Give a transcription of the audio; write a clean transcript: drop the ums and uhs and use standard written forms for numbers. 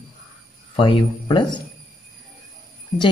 5 plus j.